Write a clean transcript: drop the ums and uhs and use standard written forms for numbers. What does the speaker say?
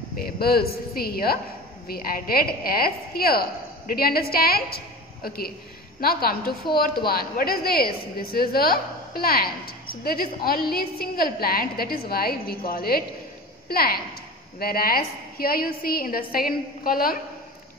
Pebbles. See here, we added S here. Did you understand? Okay. Now come to fourth one. What is this? This is a plant. So there is only single plant, that is why we call it plant. Whereas here you see in the second column,